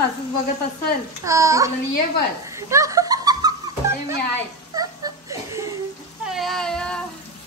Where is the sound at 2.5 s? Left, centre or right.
Centre.